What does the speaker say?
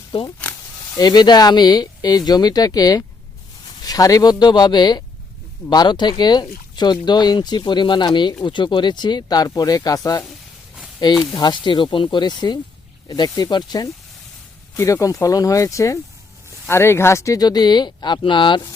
তো এই বিধায় আমি এই জমিটাকে সারিবদ্ধভাবে 12 থেকে 14 ইঞ্চি পরিমাণ আমি উঁচু করেছি, তারপরে কাঁচা এই ঘাসটি রোপণ করেছি। দেখতেই পাচ্ছেন কীরকম ফলন হয়েছে। আর এই ঘাসটি যদি আপনার